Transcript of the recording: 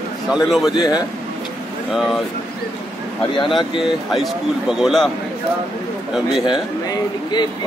9:30 बजे है। हरियाणा के हाई स्कूल बगोला में है।